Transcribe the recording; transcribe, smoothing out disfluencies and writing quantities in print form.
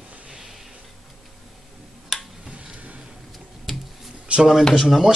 Solamente es una muestra.